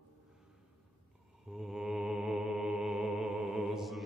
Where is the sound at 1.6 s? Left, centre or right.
Centre.